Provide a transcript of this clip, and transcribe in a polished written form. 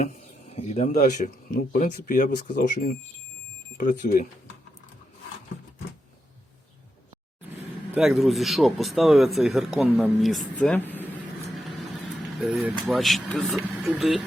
Йдемо далі. Ну, в принципі, я би сказав, що він працює. Так, друзі, що, поставив я цей геркон на місце. Як бачите, туди.